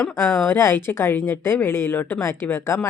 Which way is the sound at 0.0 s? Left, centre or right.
Left.